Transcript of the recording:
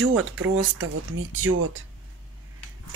Просто вот метет.